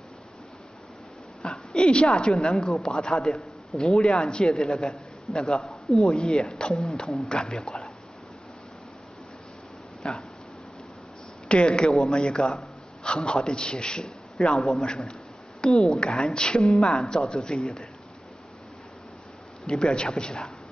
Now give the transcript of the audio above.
啊，一下就能够把他的无量劫的那个恶业通通转变过来。啊，这给我们一个很好的启示，让我们什么呢？不敢轻慢造作罪业的人，你不要瞧不起他。